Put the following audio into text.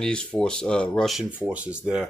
Russian forces there.